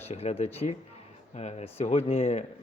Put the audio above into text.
Глядачі. Сьогодні